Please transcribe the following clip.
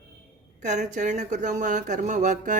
కరచరణకృతం వా కర్మ వాక్కాయ.